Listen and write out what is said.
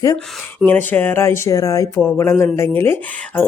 ഇങ്ങനെ ഷെയറായി ഷെയറായി പോകണമെന്നുണ്ടെങ്കിൽ.